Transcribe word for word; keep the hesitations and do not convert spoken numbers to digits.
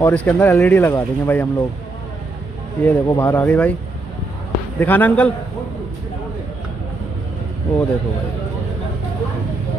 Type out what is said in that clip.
और इसके अंदर L E D लगा देंगे भाई हम लोग। ये देखो बाहर आ गई भाई, दिखाना अंकल, वो देखो भाई।